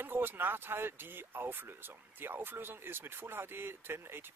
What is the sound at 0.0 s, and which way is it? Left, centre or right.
Speech, right.